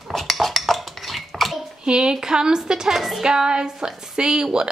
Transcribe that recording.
Here comes the test, guys. Let's see what